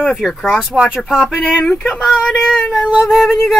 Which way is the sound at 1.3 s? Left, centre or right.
Centre.